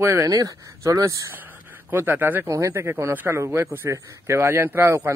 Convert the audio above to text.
Puede venir, solo es contactarse con gente que conozca los huecos, que vaya entrado.